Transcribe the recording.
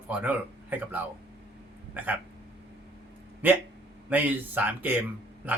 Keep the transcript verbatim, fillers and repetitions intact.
Honor ให้กับเรา นะครับ เนี่ยใน สาม เกมหลัง